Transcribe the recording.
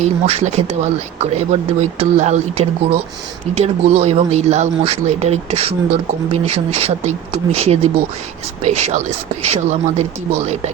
এই মশলা খেতে ভালো লাইক করে। এবার দেবো একটু লাল ইটের গুঁড়ো, ইটের গুঁড়ো এবং এই লাল মশলা, এটার একটা সুন্দর কম্বিনেশনের সাথে একটু মিশিয়ে দিব। স্পেশাল স্পেশাল আমাদের কি বলে এটা।